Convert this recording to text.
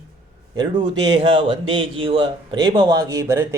ಎರಡೂ ದೇಹ ಒಂದೇ ಜೀವ ಪ್ರೇಮವಾಗಿ ಬೆರೆತೈತಿ.